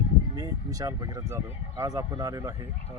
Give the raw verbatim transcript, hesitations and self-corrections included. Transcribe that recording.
मी विशाल भगीरथ जाधव. आज आपण आलेलो आहे.